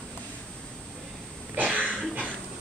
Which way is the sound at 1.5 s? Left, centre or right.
Right.